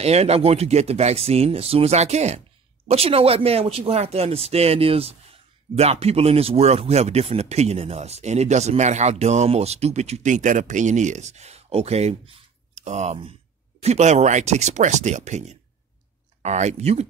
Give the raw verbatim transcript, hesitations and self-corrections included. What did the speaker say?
And I'm going to get the vaccine as soon as I can. But you know what, man? What you're gonna have to understand is there are people in this world who have a different opinion than us. And it doesn't matter how dumb or stupid you think that opinion is. Okay? Um, people have a right to express their opinion. All right? You can